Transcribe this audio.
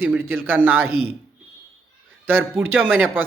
मिळतील का? नाही. तर पुढच्या महिन्यापासून.